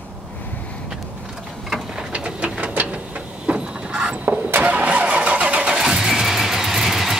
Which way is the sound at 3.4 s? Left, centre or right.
Centre.